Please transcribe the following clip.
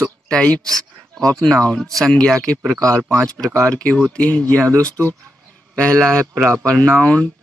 Types of noun, संज्ञा के प्रकार 5 प्रकार के होते हैं। जी हाँ दोस्तों, पहला है प्रॉपर नाउन।